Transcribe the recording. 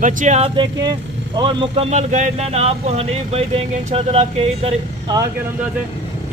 बच्चे आप देखें और मुकम्मल गाइडलाइन आपको हनीफ भाई देंगे इंशाअल्लाह के इधर आके अंदर से।